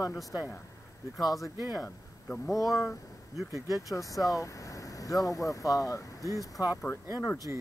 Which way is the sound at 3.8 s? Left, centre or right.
Left.